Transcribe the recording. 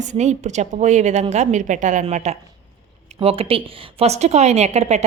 ఇప్పుడు చెప్పబోయే విధంగా మీరు పెట్టాలన్నమాట. ఒకటి, ఫస్ట్ కాయిన్ ఎక్కడ పెట్టాలి?